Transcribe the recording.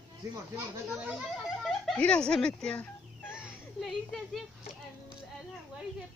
Mira, se metió. Le hice así al jaguar y se